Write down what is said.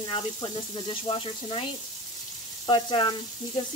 And I'll be putting this in the dishwasher tonight. But you can see.